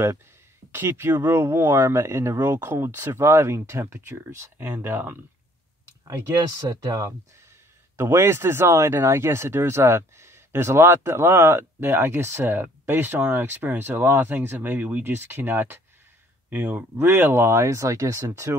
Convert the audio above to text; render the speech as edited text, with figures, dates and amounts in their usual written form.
Keep you real warm in the real cold surviving temperatures. And I guess that the way it's designed, and I guess that there's a lot that I guess based on our experience, there are a lot of things that maybe we just cannot, realize, I guess, until